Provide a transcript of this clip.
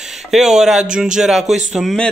E ora aggiungerà questo.